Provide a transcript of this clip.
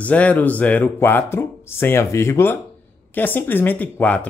004, sem a vírgula, que é simplesmente 4.